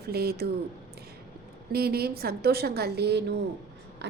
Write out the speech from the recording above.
లేదు, నేనేం సంతోషంగా లేను.